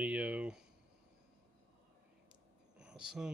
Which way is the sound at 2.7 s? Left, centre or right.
Centre.